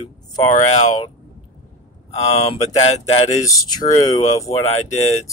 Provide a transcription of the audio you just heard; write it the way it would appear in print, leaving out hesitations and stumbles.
far out. But that is true of what I did.